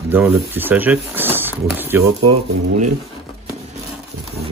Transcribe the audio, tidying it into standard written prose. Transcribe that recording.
Dans le petit Sagex, ou le styropor, comme vous voulez.